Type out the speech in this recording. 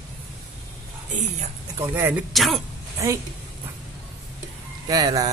Còn cái này nước trắng. Đấy. Cái này là.